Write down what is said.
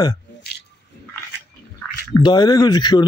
Daire gözüküyor.